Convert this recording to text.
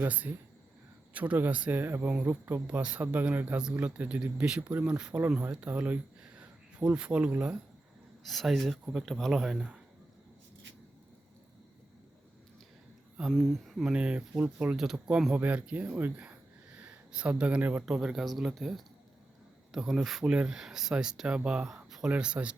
গাছে, ছোটো গাছে এবং রুফটপ বা ছাদ বাগানের গাছগুলোতে যদি বেশি পরিমাণ ফলন হয়, তাহলে ওই ফুল ফলগুলা সাইজে খুব একটা ভালো হয় না। মানে ফুল ফল যত কম হবে আর কি ওই ছাদ বাগানের বা টবের গাছগুলোতে, তখন ওই ফুলের সাইজটা বা ফলের সাইজটা।